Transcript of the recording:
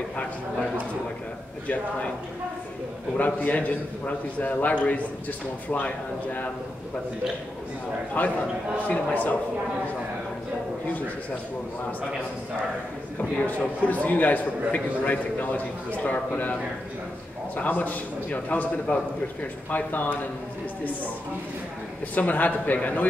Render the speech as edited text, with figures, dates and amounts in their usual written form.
Packaging libraries to like a jet plane, but without the engine, without these libraries, it just won't fly. And but Python, I've seen it myself, hugely successful over the last couple of years. So kudos to you guys for picking the right technology from the start. But so how much, tell us a bit about your experience with Python, and is this, if someone had to pick, I know